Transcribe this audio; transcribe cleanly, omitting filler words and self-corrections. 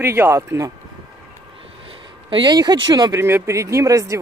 Приятно. Я не хочу, например, перед ним раздеваться.